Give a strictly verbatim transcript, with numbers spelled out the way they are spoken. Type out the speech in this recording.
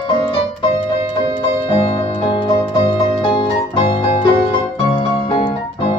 (no speech)